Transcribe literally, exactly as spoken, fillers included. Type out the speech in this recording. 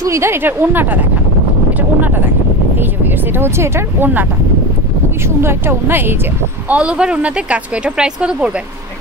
চুড়িদার, এটার ওড়নাটা দেখানো, এটা ওড়নাটা দেখানো। এই যে ভিউয়ার্স, এটা হচ্ছে এটার ওড়নাটা, খুবই সুন্দর একটা ওড়না। এই যে অল ওভার ওড়নাতে কাজ করে। এটা প্রাইস কত পড়বে?